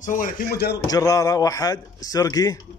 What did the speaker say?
سوينا كل مجرد جراره واحد سرقي.